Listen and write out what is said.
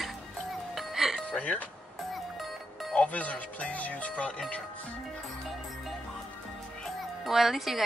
Right here? All visitors, please use front entrance. Well, at least you guys.